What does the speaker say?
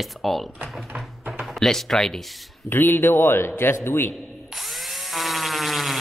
That's all. Let's try this. Drill the wall, just do it.